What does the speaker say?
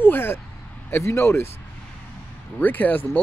If you notice, Rick has the most.